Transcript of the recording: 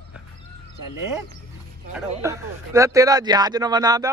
चले। तेरा जहाज न बना दे।